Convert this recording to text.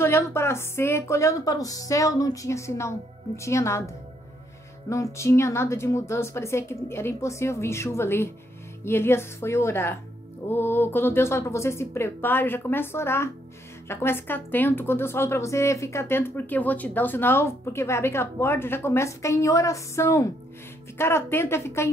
Olhando para a seca, olhando para o céu, não tinha sinal, não tinha nada. Não tinha nada de mudança, parecia que era impossível vir chuva ali. E Elias foi orar. Oh, quando Deus fala para você, se prepare, já começa a orar. Já começa a ficar atento. Quando Deus fala para você, fica atento porque eu vou te dar o sinal, porque vai abrir aquela porta, já começa a ficar em oração. Ficar atento é ficar em